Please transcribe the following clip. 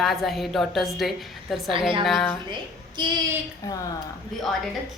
आज आहे daughters day, तर सगळ्यांना केक. हां. We ordered.